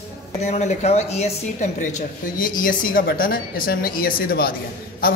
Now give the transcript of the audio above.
उन्होंने लिखा हुआ है ESC temperature, तो ये ESC का बटन है, इसे हमने ESC दबा दिया। अब।